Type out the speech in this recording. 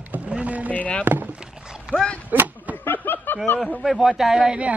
นี่นะครับ เฮ้ย ไม่พอใจอะไรเนี่ย